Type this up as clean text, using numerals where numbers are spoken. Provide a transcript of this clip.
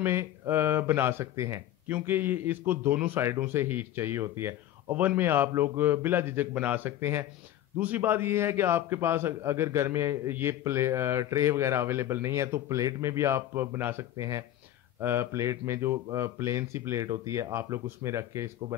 में बना सकते हैं, क्योंकि ये इसको दोनों साइडों से हीट चाहिए होती है। ओवन में आप लोग बिला झिझक बना सकते हैं। दूसरी बात यह है कि आपके पास अगर घर में ये ट्रे वगैरह अवेलेबल नहीं है तो प्लेट में भी आप बना सकते हैं। प्लेट में जो प्लेन सी प्लेट होती है, आप लोग उसमें रख के इसको।